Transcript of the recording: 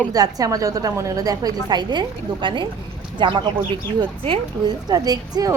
যাচ্ছে আমার যতটা মনে হলো। দেখো এই যে সাইডে দোকানে জামা কাপড় বিক্রি হচ্ছে, টুরিস্টরা দেখছে।